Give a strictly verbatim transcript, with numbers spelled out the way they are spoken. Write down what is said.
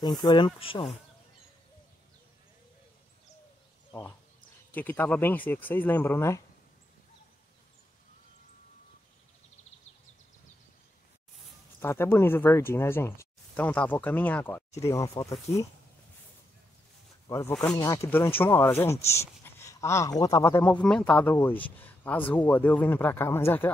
Tem que ir olhando pro chão. Ó. Que aqui tava bem seco, vocês lembram, né? Tá até bonito o verdinho, né, gente? Então tá, vou caminhar agora. Tirei uma foto aqui. Agora eu vou caminhar aqui durante uma hora, gente. Ah, a rua tava até movimentada hoje. As ruas, deu vindo pra cá, mas